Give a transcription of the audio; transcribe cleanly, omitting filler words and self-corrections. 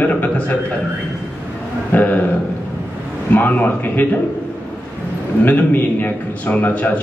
በተሰጠን manual ከሄደ ምንም ይህን ያክል ሰውነታችን።